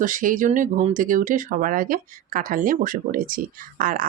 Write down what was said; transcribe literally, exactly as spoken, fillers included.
তো সেই জন্যই ঘুম থেকে উঠে সবার আগে কাঁঠাল নিয়ে বসে পড়েছি। আর।